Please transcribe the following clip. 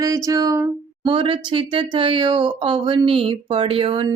જો. મૂર્છિત થયો અવની પડ્યો.